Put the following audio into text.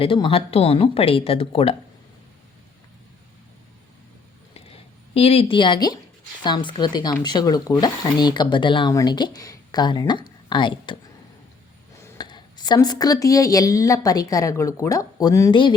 ಇದು ಮಹತ್ವವನ್ನು ಪಡೆಯಿತದು ಕೂಡ. ಈ ರೀತಿಯಾಗಿ ಸಾಂಸ್ಕೃತಿಕ ಅಂಶಗಳು ಕೂಡ ಅನೇಕ ಬದಲಾವಣೆಗೆ ಕಾರಣ ಆಯಿತು. ಸಂಸ್ಕೃತಿಯ ಎಲ್ಲ ಪರಿಕರಗಳು ಕೂಡ ಒಂದೇ.